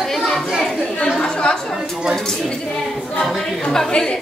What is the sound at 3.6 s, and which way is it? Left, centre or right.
Speech, centre.